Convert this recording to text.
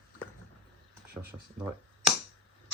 Щас, щас, давай.